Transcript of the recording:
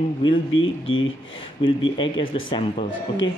Will be act as the samples, okay.